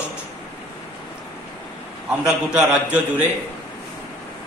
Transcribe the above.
আমরা গোটা রাজ্য জুড়ে।